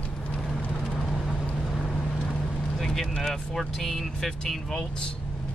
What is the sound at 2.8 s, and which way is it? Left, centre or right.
Speech, centre.